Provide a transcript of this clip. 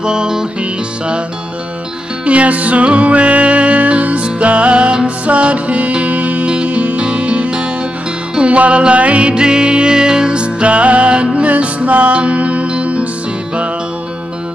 He said. Yes, who is that, said he? What a lady is that, Miss Nancy Bell?